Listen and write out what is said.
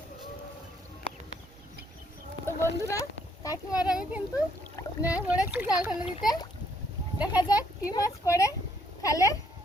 তো বন্ধুরা, কাকিমার আমি কিন্তু নেমে পড়েছি জাল টানে দিতে। দেখা যাক কি মাছ পড়ে খালে।